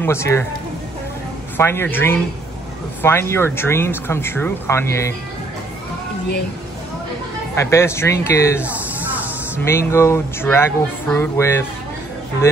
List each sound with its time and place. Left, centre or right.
0.0 s speech: centre
1.6 s speech: centre
7.6 s speech: centre
9.7 s speech: centre